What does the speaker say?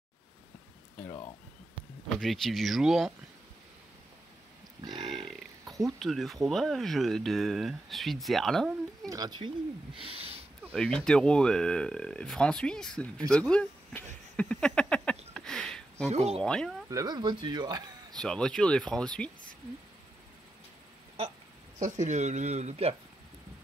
Alors, objectif du jour, des croûtes de fromage de Switzerland. Gratuit. 8 euros francs suisses, je sais pas quoi. On comprend rien. La même voiture. Sur la voiture des francs suisses. Ah, ça c'est le piaf.